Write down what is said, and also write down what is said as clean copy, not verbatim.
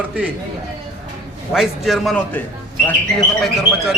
वरती vice chairman होते राष्ट्रीय सफाई कर्मचारी.